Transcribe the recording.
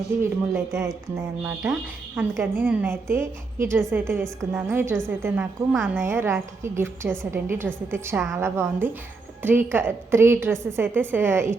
విడుముళ్ళు అయితే అవుతున్నాయి అన్నమాట. అందుకని నేనైతే ఈ డ్రెస్ అయితే వేసుకున్నాను. ఈ డ్రెస్ అయితే నాకు మా అన్నయ్య రాఖీకి గిఫ్ట్ చేశాడండి. డ్రెస్ అయితే చాలా బాగుంది. త్రీ డ్రెస్సెస్ అయితే.